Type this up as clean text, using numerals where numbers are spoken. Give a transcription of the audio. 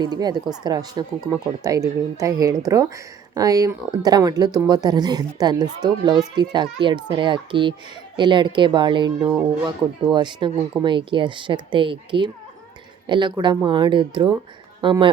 ಅದಕ್ಕೋಸ್ಕರ ಅರಿಶಿನ ಕುಂಕುಮ ಕೊಡ್ತಾಯಿದ್ದೀವಿ ಅಂತ ಹೇಳಿದ್ರು. ಒಂಥರ ಮಡ್ಲು ತುಂಬೋ ಥರನೇ ಅಂತ ಅನ್ನಿಸ್ತು. ಬ್ಲೌಸ್ ಪೀಸ್ ಹಾಕಿ, ಎರಡು ಸರೆ ಹಾಕಿ, ಎಲೆ ಅಡಿಕೆ ಬಾಳೆಹಣ್ಣು ಹೂವು ಕೊಟ್ಟು, ಅರಿಶಿನ ಕುಂಕುಮ ಇಕ್ಕಿ, ಅಕ್ಷತೆ ಇಕ್ಕಿ ಎಲ್ಲ ಕೂಡ ಮಾಡಿದ್ರು.